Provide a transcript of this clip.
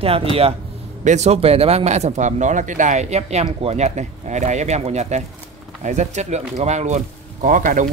Theo thì bên shop về cho bác mã sản phẩm đó là cái đài FM của Nhật này. Đấy, đài FM của Nhật đây. Đấy, rất chất lượng cho các bác luôn. Có cả đồng.